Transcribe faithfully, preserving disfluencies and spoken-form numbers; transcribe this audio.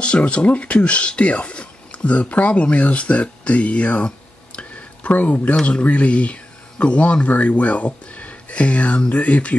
So it's a little too stiff. The problem is that the uh, probe doesn't really go on very well, and if you